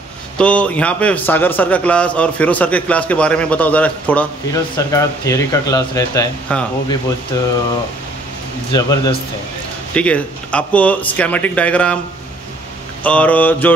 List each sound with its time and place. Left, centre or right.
0.4 s a man's voice: centre
8.7 s speech: centre
9.9 s a man's voice: centre
13.0 s a man's voice: centre